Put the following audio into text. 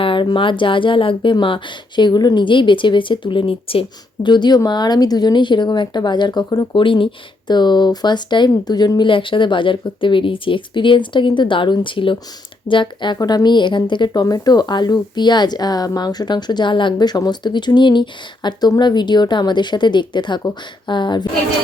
আর মা যা যা লাগবে মা সেগুলো নিজেই বেছে বেছে তুলে নিচ্ছে। যদিও মা আর আমি দুজনেই সেরকম একটা বাজার কখনো করিনি, তো ফার্স্ট টাইম দুজন মিলে একসাথে বাজার করতে বেরিয়েছি। এক্সপিরিয়েন্সটা কিন্তু দারুণ ছিল। যাক, এখন আমি এখান থেকে টমেটো, আলু, পেঁয়াজ, মাংস টাংস যা লাগবে সমস্ত কিছু নিয়ে নিই। আর তোমরা ভিডিওটা আমাদের সাথে দেখতে থাকো। আর।